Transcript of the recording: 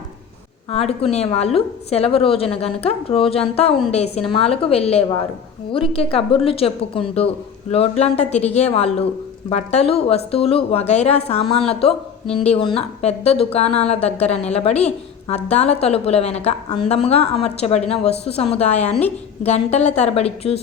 ఆడుకునేవాళ్ళు. సెలవు రోజున గనుక రోజంతా ఉండే సినిమాలకు వెళ్ళేవారు. ఊరికే కబుర్లు చెప్పుకుంటూ రోడ్లంట తిరిగేవాళ్ళు. బట్టలు, వస్తువులు వగైరా సామాన్లతో నిండివున్న పెద్ద దుకాణాల దగ్గర నిలబడి అద్దాల తలుపుల వెనుక అందముగా అమర్చబడిన వస్తు సముదాయాన్ని గంటల తరబడి.